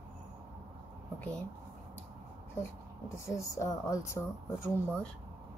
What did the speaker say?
Okay, so this is also a rumor.